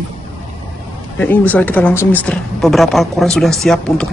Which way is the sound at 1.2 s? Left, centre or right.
Centre.